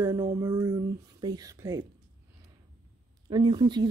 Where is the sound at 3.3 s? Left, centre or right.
Centre.